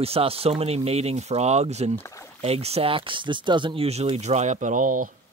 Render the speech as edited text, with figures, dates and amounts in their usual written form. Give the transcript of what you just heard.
We saw so many mating frogs and egg sacs. This doesn't usually dry up at all.